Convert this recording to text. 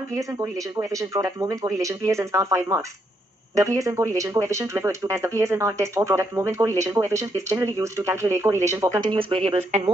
Pearson correlation coefficient product moment correlation Pearson's R 5 marks. The Pearson correlation coefficient, referred to as the Pearson R test or product moment correlation coefficient, is generally used to calculate correlation for continuous variables and more.